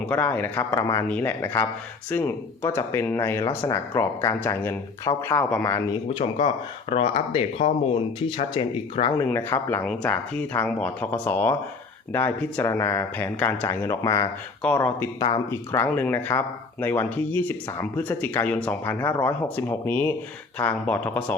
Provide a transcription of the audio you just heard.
ก็ได้นะครับ ประมาณนี้แหละนะครับ ซึ่งก็จะเป็นในลักษณะกรอบการจ่ายเงินคร่าวๆประมาณนี้คุณผู้ชมก็รออัปเดตข้อมูลที่ชัดเจนอีกครั้งหนึ่งนะครับ หลังจากที่ทางบอร์ดธกส ได้พิจารณาแผนการจ่ายเงินออกมา ก็รอติดตามอีกครั้งหนึ่งนะครับ ในวันที่ 23 พฤศจิกายน 2566 นี้ ทางบอร์ดธกส.